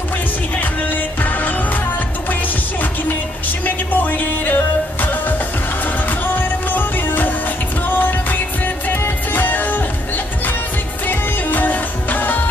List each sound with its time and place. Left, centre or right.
0.6 s music: left
3.6 s music: left
6.0 s music: left